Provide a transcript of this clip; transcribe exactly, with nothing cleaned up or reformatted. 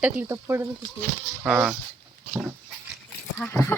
टकली तर पडत होती. हा.